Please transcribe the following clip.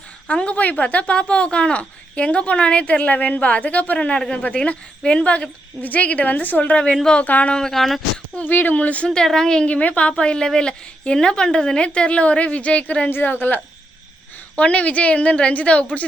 அங்கே போய் பார்த்தா பாப்பாவை காணோம். எங்கே போனானே தெரில வெண்பா. அதுக்கப்புறம் என்ன நடக்குதுன்னு பார்த்தீங்கன்னா, வெண்பா விஜய் கிட்ட வந்து சொல்கிறா, வெண்பாவை காணோம் காணோம். வீடு முழுசும் தேடுறாங்க, எங்கேயுமே பாப்பா இல்லவே இல்லை. என்ன பண்ணுறதுனே தெரில ஒரே விஜய்க்கு ரஞ்சிதாவுக்கெல்லாம். உடனே விஜய் இருந்து ரஞ்சிதாவை பிடிச்சி.